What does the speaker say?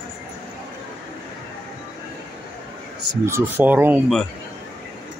سميتو Forum.